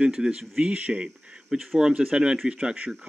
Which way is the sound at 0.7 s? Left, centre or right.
Right.